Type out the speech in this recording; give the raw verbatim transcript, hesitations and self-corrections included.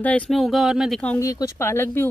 इसमें उगा और मैं दिखाऊंगी कुछ पालक भी।